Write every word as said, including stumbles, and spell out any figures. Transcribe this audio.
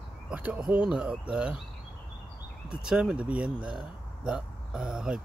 I got a hornet up there, determined to be in there, that uh, high.